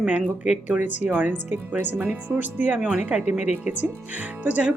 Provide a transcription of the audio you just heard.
Mango cake করেছি, orange cake করেছি, মানে ফ্রুটস দিয়ে আমি অনেক আইটেমে রেখেছি। তো যাই হোক।